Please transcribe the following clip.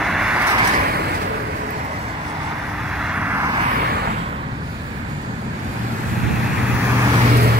(no speech)